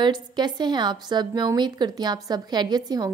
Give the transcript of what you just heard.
कैसे हैं आप सब? मैं उम्मीद करती हूँ आप सब खैरियत से होंगे।